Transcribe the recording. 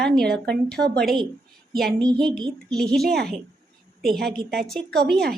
निळकंठ बडे यांनी हे गीत लिहिले आहे. ते ह्या गीताचे कवी आहेत.